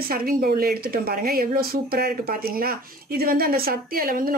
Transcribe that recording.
Serving பவுலில் எடுத்துட்டோம் பாருங்க, எவ்வளோ சூப்பராக இருக்குது பார்த்தீங்களா. இது வந்து அந்த சத்தியால வந்து.